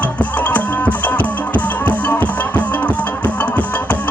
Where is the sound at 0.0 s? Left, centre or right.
Left.